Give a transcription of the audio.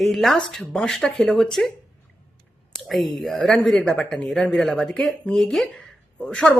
এই লাস্ট বাঁশটা খেলে হচ্ছে এই রণবীরের ব্যাপারটা নিয়ে, রণবীর আলাহাবাদিকে নিয়ে গিয়ে।